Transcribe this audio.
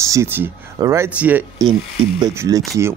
City, right here in Ibeju-Lekki.